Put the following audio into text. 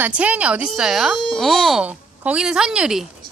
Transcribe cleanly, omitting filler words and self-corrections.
채은이 어딨어요? 거기는 선율이.